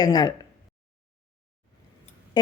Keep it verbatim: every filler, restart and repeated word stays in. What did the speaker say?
ങ്ങൾ.